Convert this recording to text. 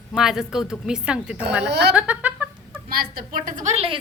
माझंच कौतुक मीच सांगते तुम्हाला. माझं तर पोटच भरलं हे.